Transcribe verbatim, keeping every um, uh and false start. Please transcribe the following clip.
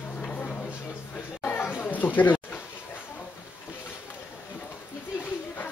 이쪽.